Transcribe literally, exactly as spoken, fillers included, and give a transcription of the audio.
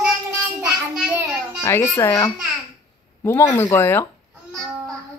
집에 안 돼요. 알겠어요. 뭐 먹는 거예요? 엄마.